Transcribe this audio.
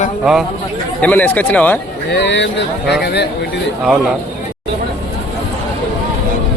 ఏమన్నా వేసుకొచ్చినావా? అవునా?